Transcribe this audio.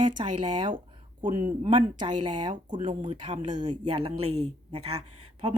ใจแล้ว คุณมั่นใจแล้ว คุณลงมือทำเลย อย่าลังเลนะคะ เพราะ